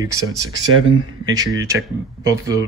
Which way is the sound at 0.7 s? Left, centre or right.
Right.